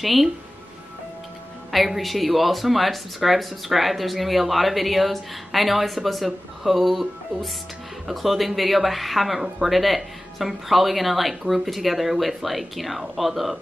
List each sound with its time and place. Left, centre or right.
0.0 s speech: centre
1.7 s speech: centre
8.1 s speech: centre